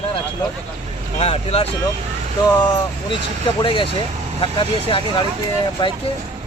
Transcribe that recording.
ছিল, হ্যাঁ, ট্রেলার ছিল। তো উনি ছিটকে পড়ে গেছে, ধাক্কা দিয়েছে আগে গাড়িকে, বাইককে।